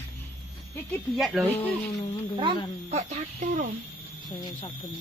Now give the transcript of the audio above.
Iki biyak lho iku. Rom, kok tatu, Rom. Saya saben.